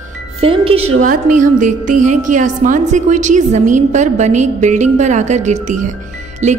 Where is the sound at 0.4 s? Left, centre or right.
Centre.